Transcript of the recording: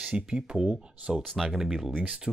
pool, so it's not going to be leased to